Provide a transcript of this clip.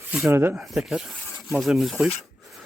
Üzerine de tekrar malzememizi koyup.